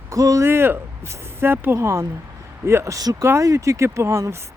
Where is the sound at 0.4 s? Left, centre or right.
Right.